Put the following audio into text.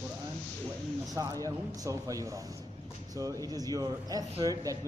Quran, وَإِنَّ سَعْيَهُ سَوْفَ يُرَى. So it is your effort that